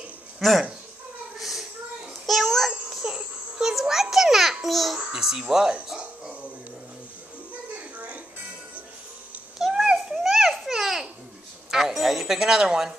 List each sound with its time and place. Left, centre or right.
0.4 s speech: centre
1.4 s a sound: centre
2.9 s music: centre
3.2 s a sound: centre
5.1 s speech: centre
7.5 s music: right
9.6 s babbling: centre
11.7 s speech: centre